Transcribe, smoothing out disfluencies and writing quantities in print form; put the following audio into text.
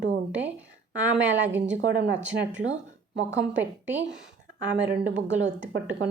ఉంటే ఆమె అలా గింజుకోవడం నచ్చనట్లు ముఖం పెట్టి ఆమె రెండు బుగ్గలు ఒత్తి పట్టుకొని.